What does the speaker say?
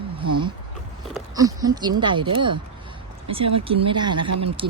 หอม มันกินได้เด้อ ไม่ใช่ว่ากินไม่ได้นะคะ มันกิน